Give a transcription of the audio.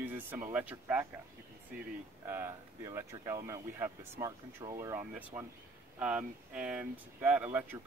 Uses some electric backup. You can see the electric element. We have the smart controller on this one, and that electric